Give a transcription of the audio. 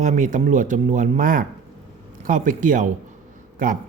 ว่ามีตำรวจจำนวนมาก เข้าไปเกี่ยว กับ